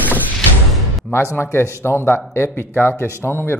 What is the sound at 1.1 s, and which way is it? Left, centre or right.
Speech, left.